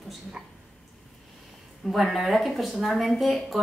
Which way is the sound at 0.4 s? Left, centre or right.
Right.